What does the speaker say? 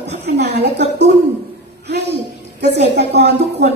พัฒนาและกระตุ้นให้เกษตรกรทุกคน